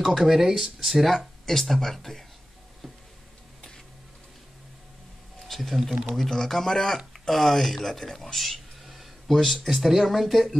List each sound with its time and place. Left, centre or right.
0.0 s speech: centre
5.5 s speech: centre